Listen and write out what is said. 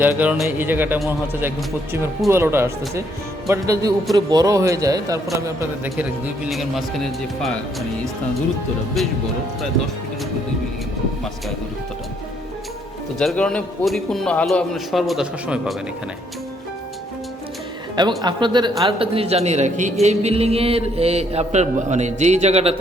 যার কারণে এই জায়গাটা মনে হচ্ছে যে একদম পশ্চিমের পুরো আলোটা আসতেছে। বাট এটা যদি উপরে বড় হয়ে যায়, তারপর আমি আপনাদের দেখে রাখি দুই বিল্ডিংয়ের মাঝখানের যে ফাঁক, মানে স্থান দূরত্বটা বেশ বড়, প্রায় 10 ফিটের উপরে দুই বিল্ডিংয়ের মাঝখানের দূরত্বটা। তো যার কারণে পরিপূর্ণ আলো আপনি সর্বদা সবসময় পাবেন এখানে। এবং আপনাদের আরেকটা জিনিস জানিয়ে রাখি, এই বিল্ডিংয়ের আপনার মানে যেই জায়গাটাতে।